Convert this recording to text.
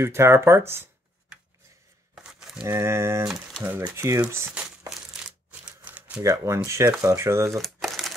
Tower parts. And those are cubes. We got one ship. I'll show those.